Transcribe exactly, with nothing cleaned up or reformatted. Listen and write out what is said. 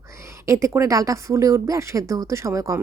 এতে করে ডালটা ফুলে উঠবে আর সেদ্ধ হতে সময় কম।